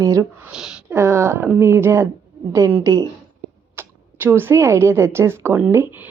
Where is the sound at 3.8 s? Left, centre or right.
Right.